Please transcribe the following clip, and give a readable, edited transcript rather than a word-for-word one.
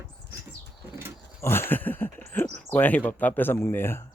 고양이 밥 다 뺏어 먹네요.